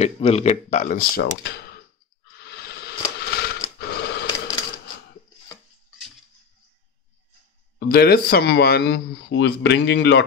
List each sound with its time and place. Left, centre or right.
0.0 s speech: left
2.4 s a sound: left
7.9 s speech: left